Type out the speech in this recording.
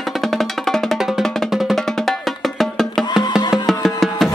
(no speech)